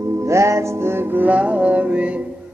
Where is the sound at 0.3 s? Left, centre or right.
Right.